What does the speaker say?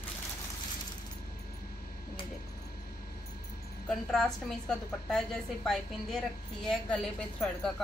ये देखो कंट्रास्ट में इसका दुपट्टा है, जैसे पाइपिंग दे रखी है, गले पे थ्रेड का।